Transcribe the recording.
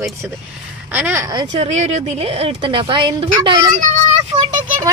പൊരിച്ചത്. അങ്ങനെ ചെറിയൊരു ഇതിൽ എടുത്തിട്ടുണ്ട്. അപ്പൊ എന്ത് ഫുഡായാലും.